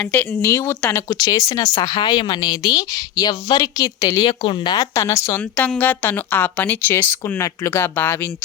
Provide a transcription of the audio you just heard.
అంటే నీవు తనకు చేసిన సహాయం అనేది ఎవ్వరికీ తెలియకుండా తన సొంతంగా తను ఆ పని చేసుకున్నట్లుగా భావించి.